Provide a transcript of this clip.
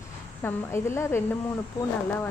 நம்ம இதில் 2-3 பூ நல்லா.